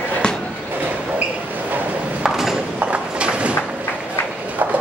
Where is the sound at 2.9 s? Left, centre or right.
Right.